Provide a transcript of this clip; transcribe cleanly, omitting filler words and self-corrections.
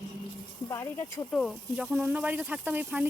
বাড়িটা ছোট, যখন অন্য বাড়িতে থাকতাম এই ফার্নিচার।